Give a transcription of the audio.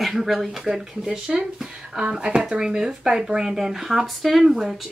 In really good condition. I got The Removed by Brandon Hobson, which